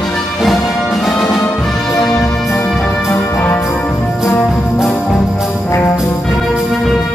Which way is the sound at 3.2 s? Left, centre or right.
Left.